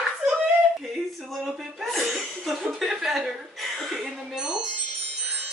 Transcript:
Okay, it's a little bit better. A little bit better. Okay, in the middle.